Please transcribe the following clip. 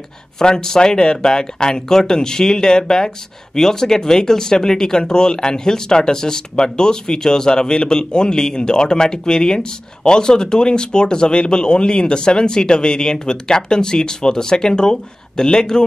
front side airbag and curtain shield airbags. We also get vehicle stability control and hill start assist, but those features are available only in the automatic variants. Also, the Touring Sport is available only in the 7-seater variant with captain seats for the second row. The legroom